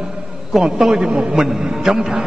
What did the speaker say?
Còn tôi thì một mình trống trải.